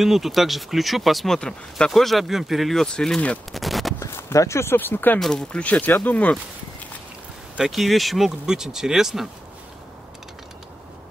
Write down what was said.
Минуту также включу, посмотрим, такой же объем перельется или нет. Да что, собственно, камеру выключать? Я думаю, такие вещи могут быть интересны.